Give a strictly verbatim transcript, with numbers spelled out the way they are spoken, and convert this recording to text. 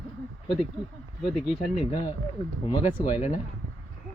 เมื่อตะกี้เมื่อตะกี้ชั้นหนึ่งก็ผมว่าก็สวยแล้วนะ